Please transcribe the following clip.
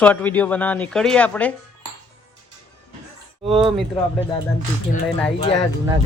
Short video બનાવવા નીકળીએ આપણે. તો મિત્રો, આપણે દાદાને ટિફિન લઈને આવી ગયા જૂના.